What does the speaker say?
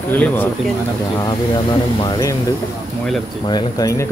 കിളി മാറി. രാവിലെ ആണെന്നാണ് മഴയുണ്ട്. മുയലിറച്ചി. മഴയെല്ലാം കഴിഞ്ഞ.